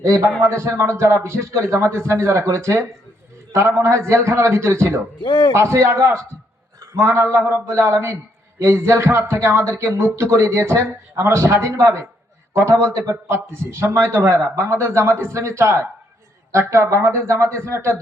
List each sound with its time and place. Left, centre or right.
0.0 s a man's voice: right